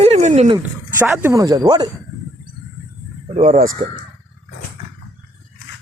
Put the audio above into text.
மீன் நின்றுக்கிட்டு சாத்தி பண்ணும் சார். ஓடு ஓடு வர ராஸ்கல்.